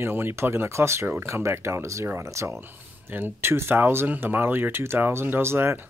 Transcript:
When you plug in the cluster, it would come back down to zero on its own. And 2000, the model year 2000 does that.